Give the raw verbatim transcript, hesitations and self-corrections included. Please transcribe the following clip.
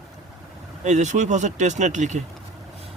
এই যে সুই ফসেট টেস্টনেট লিখে।